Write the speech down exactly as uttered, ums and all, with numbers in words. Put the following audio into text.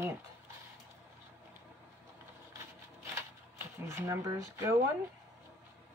Get these numbers going.